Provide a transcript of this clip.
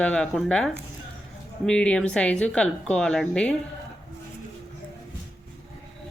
కాకుండా medium size కలుపుకోవాలండి.